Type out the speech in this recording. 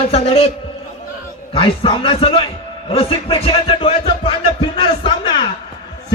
लढत. काय सामना चालू आहे, रसिक प्रेक्षकांच्या डोळ्याचं पारणं फिरणारा सामना.